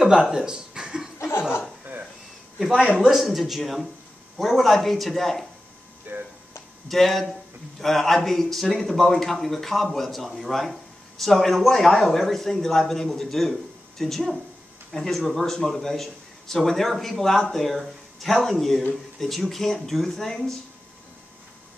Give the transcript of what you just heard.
About this. Think about it. If I had listened to Jim, where would I be today? Dead. Dead. I'd be sitting at the Boeing Company with cobwebs on me, right? So in a way, I owe everything that I've been able to do to Jim and his reverse motivation. So when there are people out there telling you that you can't do things,